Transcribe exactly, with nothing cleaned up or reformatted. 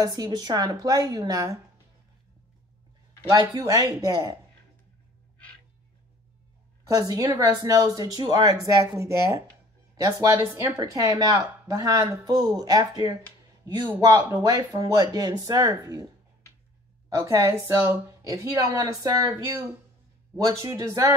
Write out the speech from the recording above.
He was trying to play you now. Like you ain't that. Because the universe knows that you are exactly that. That's why this Emperor came out behind the Fool after you walked away from what didn't serve you. Okay, so if he don't want to serve you what you deserve,